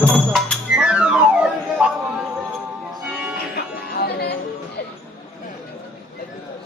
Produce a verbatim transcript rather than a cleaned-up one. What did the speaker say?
மாமன்னர் வாழ்க.